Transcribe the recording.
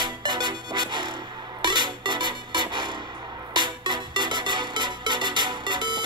(no speech)